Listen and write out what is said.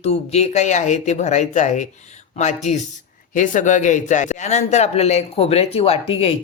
तूप जे काही आहे ते भरायचं आहे, माचीस हे सगळं घ्यायचं आहे. त्यानंतर आपल्याला एक खोबऱ्याची वाटी घ्यायची.